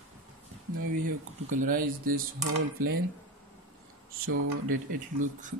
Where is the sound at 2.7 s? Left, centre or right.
Right.